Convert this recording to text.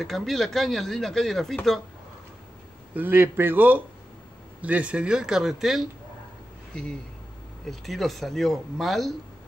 Le cambié la caña, le di una caña de grafito, le pegó, le cedió el carretel y el tiro salió mal.